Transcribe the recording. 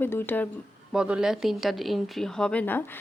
দুইটার বদলে তিনটা এন্ট্রি হবে না।